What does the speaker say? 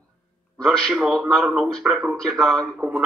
Vršimo, naravno, uz preporuke da komunalci.